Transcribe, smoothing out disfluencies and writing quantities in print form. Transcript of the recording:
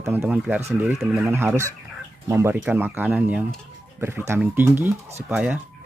Teman-teman pelihara sendiri, teman-teman harus memberikan makanan yang bervitamin tinggi supaya